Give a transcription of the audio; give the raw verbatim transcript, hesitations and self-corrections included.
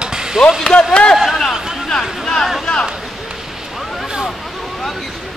Çok güzel be. Güzel, güzel, güzel.